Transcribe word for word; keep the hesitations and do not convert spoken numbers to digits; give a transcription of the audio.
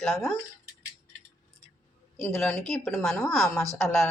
ఇలాగా ఇందులోనికి ఇప్పుడు మనం ఆ మసాలా.